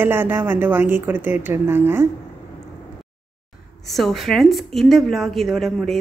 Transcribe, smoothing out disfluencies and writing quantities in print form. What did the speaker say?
இதெல்லாம் தான் வந்து வாங்கி கொடுத்துட்டு இருந்தாங்க. ஸோ ஃப்ரெண்ட்ஸ், இந்த vlog இதோட முடியுது.